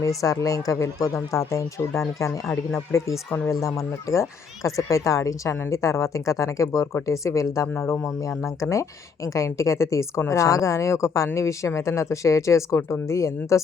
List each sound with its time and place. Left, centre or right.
0.0 s a woman's voice: left